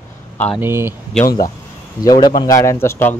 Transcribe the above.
आणि घेऊन जा. जेवढ्या पण गाड्यांचा स्टॉक.